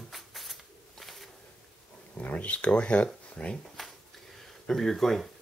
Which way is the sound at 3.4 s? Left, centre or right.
Centre.